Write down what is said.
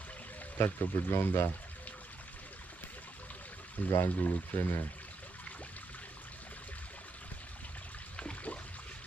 Tak to wygląda gang Lucyny.